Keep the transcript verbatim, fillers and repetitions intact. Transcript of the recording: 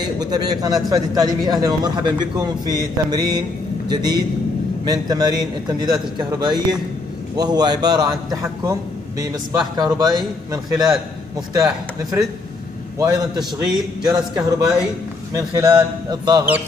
متابعي قناة فادي التعليمي، أهلا ومرحبا بكم في تمرين جديد من تمارين التمديدات الكهربائية، وهو عبارة عن تحكم بمصباح كهربائي من خلال مفتاح مفرد، وأيضا تشغيل جرس كهربائي من خلال الضاغط.